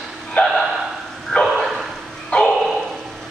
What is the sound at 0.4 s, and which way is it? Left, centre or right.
Speech, left.